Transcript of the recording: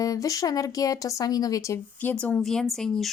Wyższe energie czasami, no wiecie, wiedzą więcej niż